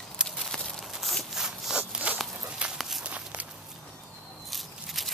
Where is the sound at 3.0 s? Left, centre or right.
Right.